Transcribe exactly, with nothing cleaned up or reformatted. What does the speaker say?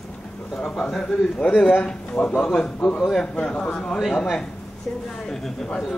Tak rapat sangat tadi. Oh, tu kan? Oh, bagus. Good program. Ha. Ramai. 现在。